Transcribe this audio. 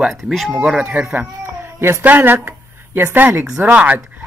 مش مجرد حرفة. يستهلك زراعة.